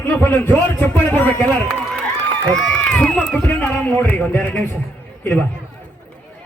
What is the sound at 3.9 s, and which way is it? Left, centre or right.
Speech, left.